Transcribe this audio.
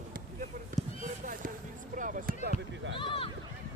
Іде передача, він справа сюди вибігає.